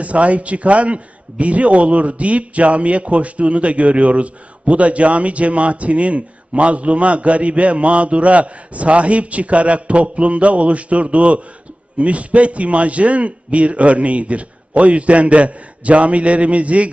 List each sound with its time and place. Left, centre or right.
0.0 s speech: right